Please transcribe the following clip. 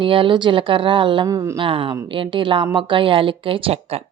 ధనియాలు, జీలకర్ర, అల్లం, ఏంటి లామొగ్గ, యాలక్కాయ, చెక్క.